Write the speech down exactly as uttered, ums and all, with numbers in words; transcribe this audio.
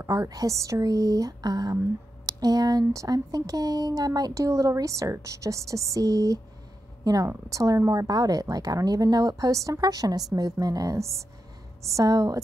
Art history. Um, and I'm thinking I might do a little research just to see, you know, to learn more about it. Like, I don't even know what Post-Impressionist movement is. So it's